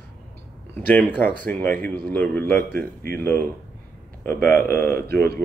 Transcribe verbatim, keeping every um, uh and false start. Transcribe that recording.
Jamie Cox seemed like he was a little reluctant, you know, about uh, George.